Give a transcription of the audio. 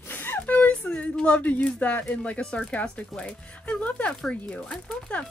I always love to use that in like a sarcastic way. I love that for you. I love that.